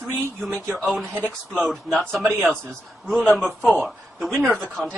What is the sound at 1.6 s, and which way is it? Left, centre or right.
Speech, centre.